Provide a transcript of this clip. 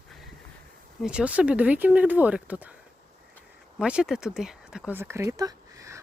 Нічого собі, диви, який в них дворик тут. Бачите, туди тако закрито.